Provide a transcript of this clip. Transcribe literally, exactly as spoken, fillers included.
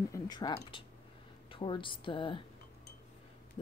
And trapped towards the,